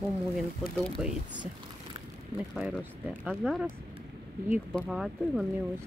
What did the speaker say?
Кому він подобається, нехай росте. А зараз їх багато, і вони ось.